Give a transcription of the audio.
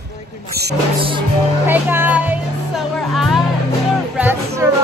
Hey guys, so we're at the restaurant.